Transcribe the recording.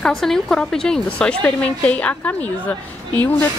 Calça nem o cropped ainda, só experimentei a camisa. E um detalhe.